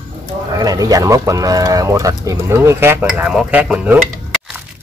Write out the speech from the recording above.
Cái này để dành mốt mình mua thịt thì mình nướng cái khác, mình làm món khác mình nướng.